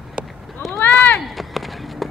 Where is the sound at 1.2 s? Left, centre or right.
Centre.